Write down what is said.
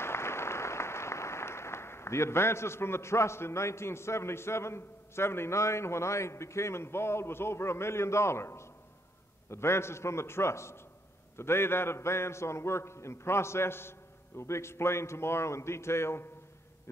The advances from the trust in 1977, 79, when I became involved, was over $1 million. Advances from the trust. Today, that advance on work in process will be explained tomorrow in detail,